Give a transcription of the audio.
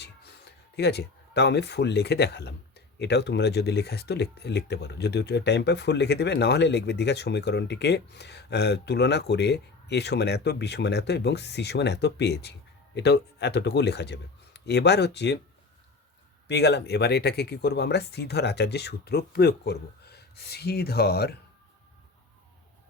ঠিক আছে, তাও আমি ফুল লিখে দেখালাম। এটাও তোমরা যদি লেখা আসতো লিখতে পারো, যদি টাইম পাই ফুল লিখে দেবে, না হলে লিখবে দ্বিঘাত সমীকরণটিকে তুলনা করে এ সমান এত, বি সমান এত এবং সি সমান এত পেয়েছি, এটাও এতটুকু লেখা যাবে। এবার হচ্ছে পেয়ে গেলাম, এবার এটাকে কি করব আমরা? শ্রীধর আচার্যের সূত্র প্রয়োগ করব। শ্রীধর